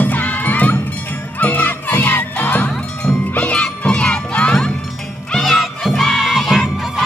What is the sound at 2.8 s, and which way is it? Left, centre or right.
Music, centre.